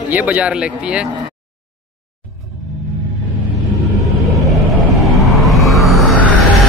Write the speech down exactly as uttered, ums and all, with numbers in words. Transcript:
ये बाजार लगती है।